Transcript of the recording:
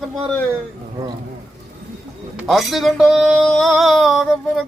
അഗ്നി കണ്ടോ.